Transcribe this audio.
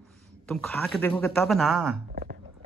तुम खा के देखोगे तब ना।